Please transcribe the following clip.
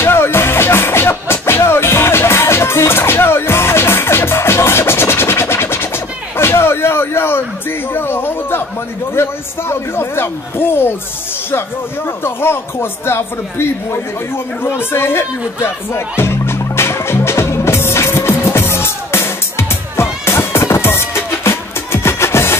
Yo, yo, yo, yo, yo, yo, yo, yo, yo, yo, MD, yo, hold up, money grip. Yo, get off that bullshit. Rip the hardcore style for the B-boy, nigga. You know what I'm saying? Hit me with that funk.